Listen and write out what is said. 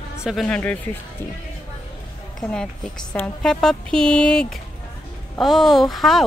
750. Kinetic sand. Peppa Pig. Oh, how?